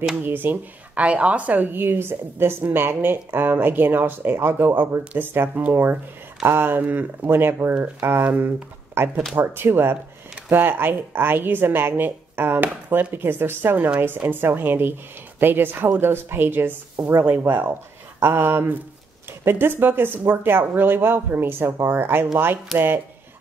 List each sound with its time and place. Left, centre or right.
0.2 s speech: right
1.0 s speech: right
22.7 s speech: centre